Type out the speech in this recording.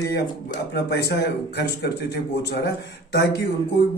या अपना पैसा खर्च करते थे बहुत सारा, ताकि उनको।